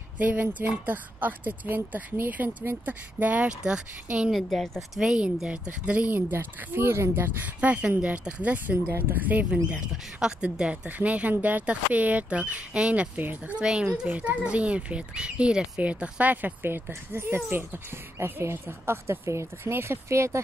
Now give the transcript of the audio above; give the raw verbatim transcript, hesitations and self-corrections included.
zevenentwintig, achtentwintig, negenentwintig, dertig, eenendertig, tweeëndertig, drieëndertig, vierendertig, vijfendertig, zesendertig, zevenendertig, achtendertig, negenendertig, veertig, eenenveertig, tweeënveertig, drieënveertig, vierenveertig, vijfenveertig, zesenveertig, veertig, achtenveertig, negenenveertig.